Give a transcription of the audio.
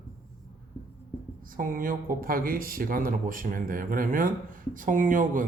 속력 곱하기 시간으로 보시면 돼요. 그러면 속력은